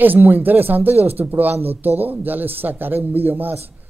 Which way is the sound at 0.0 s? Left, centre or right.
Right.